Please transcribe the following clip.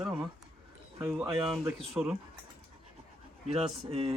Ama tabii bu ayağındaki sorun biraz.